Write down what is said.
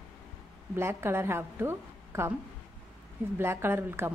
Black color have to come. If black color will come.